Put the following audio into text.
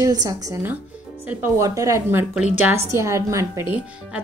ಹಾಕ್ಸೋಣ. ಸ್ವಲ್ಪ water add ಮಾಡ್ಕೊಳ್ಳಿ, ಜಾಸ್ತಿ ಆ್ಯಡ್ ಮಾಡಬೇಡಿ.